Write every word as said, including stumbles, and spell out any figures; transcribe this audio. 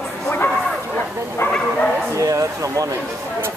Yeah, that's what I'm wondering.